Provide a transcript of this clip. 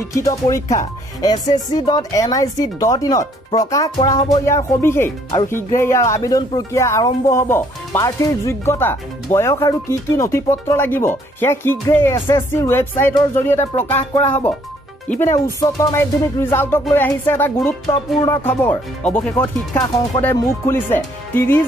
লিখিত পৰীক্ষা। ssc.nic.inত প্ৰকাশ কৰা হ'ব ইয়াৰ সবিশেষ আৰু শীঘ্ৰে ইয়াৰ আবেদন প্ৰক্ৰিয়া আৰম্ভ হ'ব। প্ৰাৰ্থীৰ যোগ্যতা, বয়স আৰু কি কি নথি পত্ৰ লাগিব, সেয়া শীঘ্ৰেই SSCৰ ৱেবছাইটৰ জৰিয়তে প্ৰকাশ কৰা হ'ব। ইপিনে উচ্চতৰ মাধ্যমিক ৰিজাল্টক লৈ আহিছে এটা গুৰুত্বপূৰ্ণ খবৰ। অৱশেষত শিক্ষা সংসদে মুখ খুলিছে। 30।